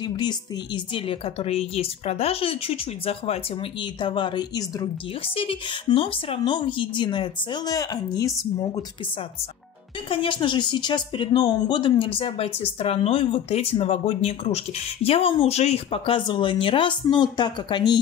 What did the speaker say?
Серебристые изделия, которые есть в продаже, чуть-чуть захватим и товары из других серий, но все равно в единое целое они смогут вписаться. Ну и, конечно же, сейчас перед Новым годом нельзя обойти стороной вот эти новогодние кружки. Я вам уже их показывала не раз, но так как они